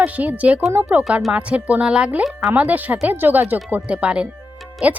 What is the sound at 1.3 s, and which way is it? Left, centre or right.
Speech, right.